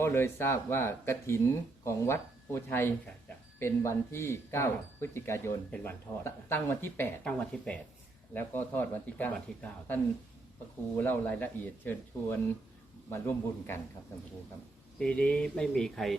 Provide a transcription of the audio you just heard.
ก็เลยทราบว่ากฐินของวัดโพชัย ใช่จ้ะ เป็นวันที่ 9 พฤศจิกายน เป็นวันทอด ตั้งวันที่ 8 ตั้งวันที่ 8 แล้วก็ทอดวันที่ ทอดวันที่ 9 ท่านพระครูเล่ารายละเอียดเชิญชวนมาร่วมบุญกันครับท่านพระครูครับ ปีนี้ไม่มีใคร